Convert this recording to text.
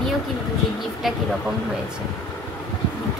কিন্তু যে গিফটটা কীরকম হয়েছে।